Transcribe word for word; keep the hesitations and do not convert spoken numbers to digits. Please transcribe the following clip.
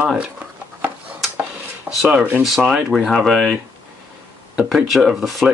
So inside we have a, a picture of the Flick.